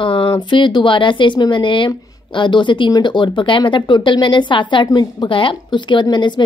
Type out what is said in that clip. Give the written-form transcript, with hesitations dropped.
फिर दोबारा से इसमें मैंने 2 से 3 मिनट और पकाया, मतलब टोटल मैंने 7 से 8 मिनट पकाया। उसके बाद मैंने इसमें